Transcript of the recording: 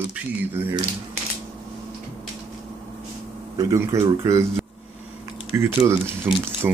The peas in here. They're giving credit where credit is due. You can tell that this is some.